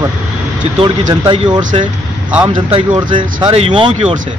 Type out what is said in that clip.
चित्तौड़ की जनता की ओर से, आम जनता की ओर से, सारे युवाओं की ओर से।